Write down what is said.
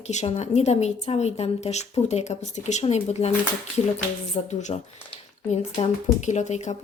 Kiszona. Nie dam jej całej, dam też pół tej kapusty kiszonej, bo dla mnie to kilo to jest za dużo. Więc dam pół kilo tej kapusty.